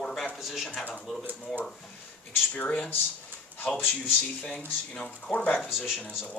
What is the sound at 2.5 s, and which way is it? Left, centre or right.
Speech, left.